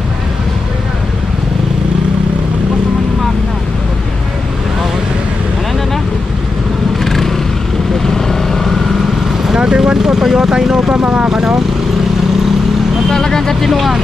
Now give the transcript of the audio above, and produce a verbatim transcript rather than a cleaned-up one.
Bukas naman yung makina. Ano na na? Another one po, Toyota Innova mga kano. Talagang katinuan.